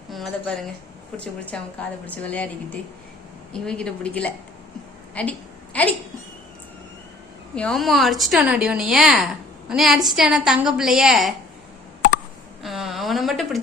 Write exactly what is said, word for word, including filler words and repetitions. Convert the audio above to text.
அதை பாருங்க, பிடிச்சி பிடிச்சி அவன் காதை பிடிச்சி விளையாடிக்கிட்டு. இவகிட்ட பிடிக்கல. அடி அடி, ஏமா அடிச்சிட்டானா அடி உன்னைய? உன்னைய அடிச்சிட்டானா தங்க பிள்ளைய? அவனை மட்டும் பிடிச்சி.